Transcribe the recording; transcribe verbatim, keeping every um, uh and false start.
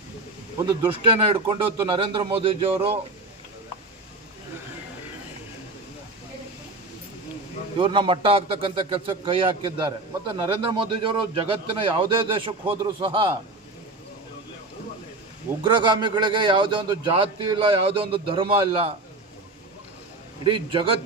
ಒಂದು ದೃಷ್ಟಿಯನ್ನು ಹಿಡ್ಕೊಂಡು ಇವತ್ತು ನರೇಂದ್ರ ಮೋದಿಜಿಯವರು ಇವ್ರನ್ನ ಮಟ್ಟ ಹಾಕ್ತಕ್ಕಂಥ ಕೆಲಸಕ್ಕೆ ಕೈ ಹಾಕಿದ್ದಾರೆ. ಮತ್ತು ನರೇಂದ್ರ ಮೋದಿಜಿಯವರು ಜಗತ್ತಿನ ಯಾವುದೇ ದೇಶಕ್ಕೆ ಹೋದರೂ ಸಹ ಉಗ್ರಗಾಮಿಗಳಿಗೆ ಯಾವುದೇ ಒಂದು ಜಾತಿ ಇಲ್ಲ, ಯಾವುದೇ ಒಂದು ಧರ್ಮ ಇಲ್ಲ, ಇಡೀ ಜಗತ್ತಿನ.